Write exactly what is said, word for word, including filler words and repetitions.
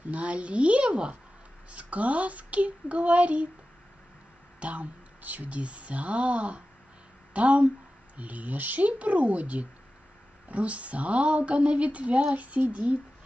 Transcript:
Налево сказки говорит. Там чудеса, там леший бродит, русалка на ветвях сидит.